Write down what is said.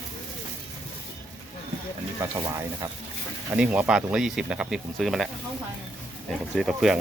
อันนี้ปลาสวายนะครับ อันนี้หัวปลาถุงละ20นะครับนี่ผมซื้อมาแล้ว เนี่ยผมซื้อกับเฟื่อง